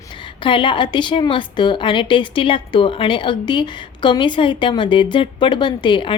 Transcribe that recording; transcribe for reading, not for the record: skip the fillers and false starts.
खायला अतिशय मस्त आणि टेस्टी लागतो आणि अगदी कमी साहित्यामध्ये झटपट बनते.